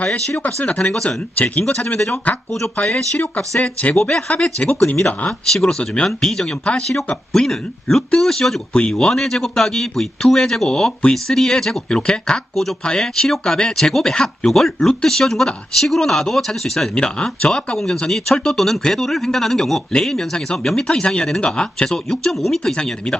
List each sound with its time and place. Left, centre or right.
0.0 s speech: left
0.9 s speech: centre
1.4 s speech: left
1.6 s speech: centre
3.9 s speech: centre
16.9 s speech: centre
22.7 s speech: centre